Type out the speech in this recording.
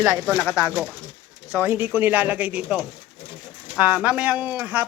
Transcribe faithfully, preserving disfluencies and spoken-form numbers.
Ito nakatago. So hindi ko nilalagay dito. Ah, mamayang hapon.